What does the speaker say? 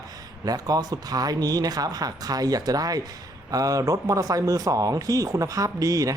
และก็สุดท้ายนี้นะครับ หากใครอยากจะได้ รถมอเตอร์ไซค์มือ 2 ที่คุณภาพดีนะ